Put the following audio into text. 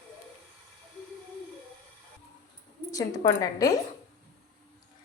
చింతపండు అండి.